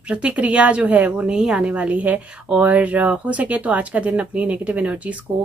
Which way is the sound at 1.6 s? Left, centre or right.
Right.